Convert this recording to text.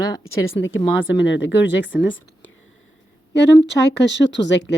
İçerisindeki malzemeleri de göreceksiniz. Yarım çay kaşığı tuz ekledim.